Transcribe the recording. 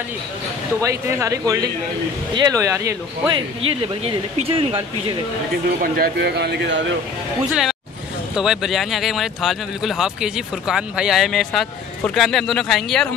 तो भाई इतने सारे कोल्ड ड्रिंक, ये लो यार, ये लो, ओए ये ले भाई, ये ले ले, पीछे से निकाल, पीछे से। लेकिन तुम पंचायत में कहाँ लेके जा रहे हो? पूछ ले। तो भाई बिरयानी आ गई हमारे थाल में, बिल्कुल हाफ KG। Furqan भाई आए मेरे साथ, फुरकान भाई हम दोनों खाएंगे यार। हम।